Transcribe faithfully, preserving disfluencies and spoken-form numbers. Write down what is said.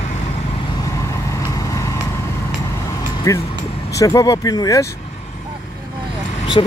Pil... Szefowo pilnujesz? Tak, pilnuję.